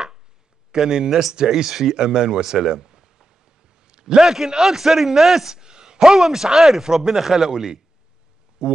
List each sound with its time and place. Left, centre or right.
0.8 s speech: right
1.5 s a man's voice: centre
5.6 s speech: right